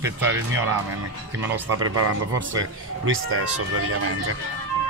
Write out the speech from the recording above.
Aspettare il mio ramen che me lo sta preparando, forse lui stesso praticamente.